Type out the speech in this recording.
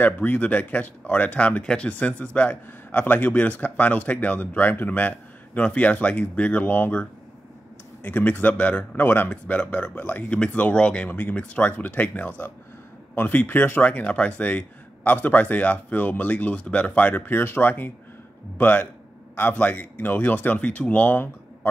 That breather, that catch, or that time to catch his senses back, I feel like he'll be able to find those takedowns and drive him to the mat. You know, on the feet, I feel like he's bigger, longer, and can mix it up better. No, not mix it up better, but like he can mix his overall game up. He can mix strikes with the takedowns up. On the feet, pure striking, I would still probably say I feel Maliek Lewis the better fighter, pure striking, but I feel like, you know, he don't stay on the feet too long.